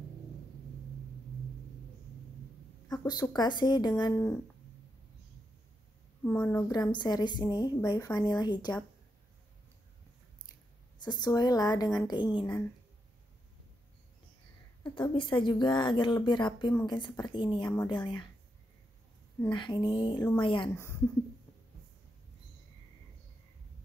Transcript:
Aku suka sih dengan monogram series ini by Vanilla Hijab. Sesuailah dengan keinginan. Atau bisa juga agar lebih rapi mungkin seperti ini ya modelnya. Nah, ini lumayan.